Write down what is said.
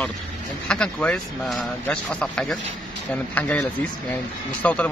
الامتحان كان كويس، ما جاش أصعب حاجة، كان الامتحان جاي لذيذ، يعني مستوى طالب.